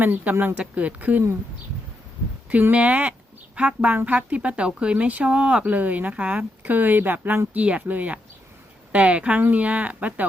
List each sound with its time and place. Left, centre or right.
0.0 s speech: right
2.5 s speech: right
7.5 s speech: right